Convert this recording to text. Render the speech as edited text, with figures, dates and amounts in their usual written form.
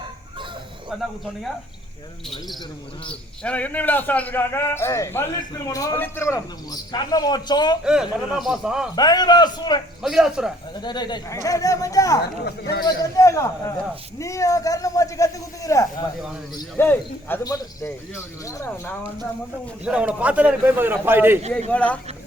என்ன சொன்னீங்க? ஏன்னா என்ன விழாசா இருக்காங்க? வள்ளி திருமணம், வள்ளி திருமணம், கண்ணமோட்சம், கண்ணனா மோசம், பைராசூரன், மகிஷாசுரன். டேய், டேய், மச்சான், எனக்கு ஒரு சந்தேகம். நீ கர்ண மோட்சம் கத்து குத்துக்கிற. டேய், அது மட்டும் டேய், என்னடா, நான் வந்தா மட்டும் இல்லடா, உன்னை பார்த்தாலே எனக்கு பயமாக்குறா பாய். டேய். ஏய், வாடா.